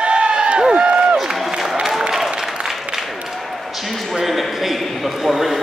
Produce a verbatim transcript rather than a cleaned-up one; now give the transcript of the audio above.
Choose wearing a cape before ring.